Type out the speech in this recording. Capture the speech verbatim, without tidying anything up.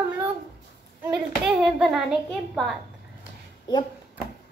हम लोग मिलते हैं बनाने के बाद। यप।